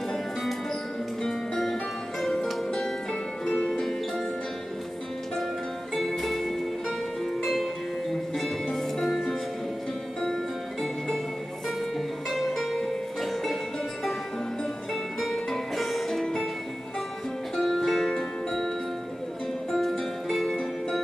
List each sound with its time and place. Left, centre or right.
0.1 s music: centre
3.4 s music: centre
5.9 s music: centre
12.3 s music: centre
15.1 s music: centre
17.6 s music: centre
19.7 s music: centre